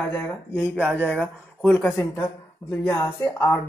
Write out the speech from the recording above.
आ जाएगा, यहीं पे आ जाएगा होल का सेंटर, मतलब यहाँ से आर।